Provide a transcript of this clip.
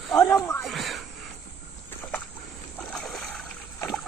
अरे माई।